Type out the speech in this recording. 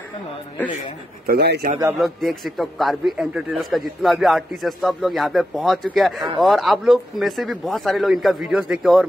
तो गाइस यहाँ पे आप लोग देख सकते हो कार्बी एंटरटेनर्स का जितना भी आर्टिस्ट है सब लोग यहाँ पे पहुंच चुके हैं। और आप लोग में से भी बहुत सारे लोग इनका वीडियोस देखते हो और।